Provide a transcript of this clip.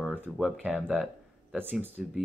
Or through webcam, that seems to be